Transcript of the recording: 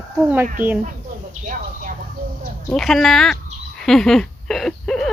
บุ้งมากิน นี่คะน้า